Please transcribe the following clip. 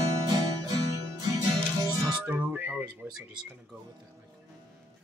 Just don't overpower his voice, so just kind of go with it. Like.